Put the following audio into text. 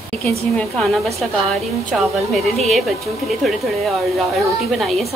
देखिए जी मैं खाना बस लगा रही हूँ, चावल मेरे लिए, बच्चों के लिए थोड़े थोड़े, और रोटी बनाई है।